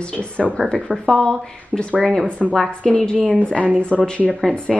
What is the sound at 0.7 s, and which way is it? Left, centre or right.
Speech, left.